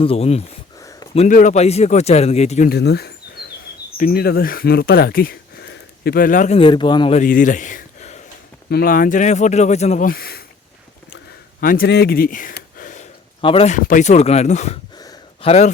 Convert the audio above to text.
തോന്നുന്നു. മുൻപ് ഇവിടെ പൈസയൊക്കെ വെച്ചായിരുന്നു കയറ്റിക്കൊണ്ടിരുന്നത്. പിന്നീടത് നിർത്തലാക്കി. ഇപ്പോൾ എല്ലാവർക്കും കയറി പോകാമെന്നുള്ള രീതിയിലായി. നമ്മൾ ആഞ്ജനേയ ഫോർട്ടിലൊക്കെ ചെന്നപ്പം ആഞ്ജനേയഗിരി അവിടെ പൈസ കൊടുക്കണമായിരുന്നു. ഹരഹർ.